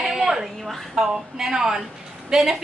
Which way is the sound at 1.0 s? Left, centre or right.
Centre.